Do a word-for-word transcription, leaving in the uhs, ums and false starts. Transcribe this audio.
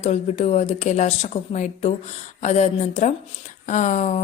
ತೊಳೆದ್ಬಿಟ್ಟು ಅದಕ್ಕೆಲ್ಲ ಅರ್ಶಿನ ಕುಂಕುಮ ಇಟ್ಟು, ಅದಾದ ನಂತರ.